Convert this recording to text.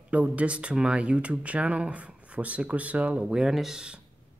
Upload this to my YouTube channel for sickle cell awareness.